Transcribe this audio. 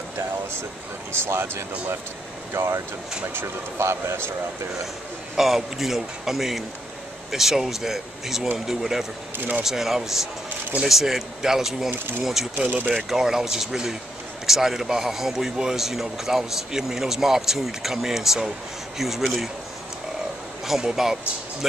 Dallas that he slides into left guard to make sure that the five best are out there? You know, I mean, it shows that he's willing to do whatever. You know what I'm saying? When they said, Dallas, we want you to play a little bit at guard, I was just really excited about how humble he was, you know, because it was my opportunity to come in, so he was really humble about